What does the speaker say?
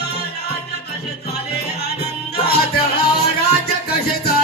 राज्य कसे चाले आनंदात. हा राज्य कसे.